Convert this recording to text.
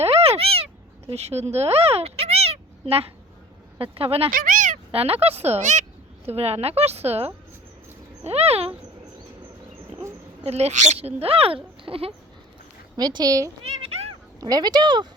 তুমি সুন্দর। না, ভাত খাবো না। রান্না করছো? তুমি রান্না করছো? হ্যাঁ। লেজটা সুন্দর। মিঠি, এ মিঠু।